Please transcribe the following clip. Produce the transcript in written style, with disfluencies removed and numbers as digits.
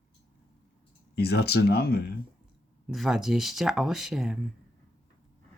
I zaczynamy. 28.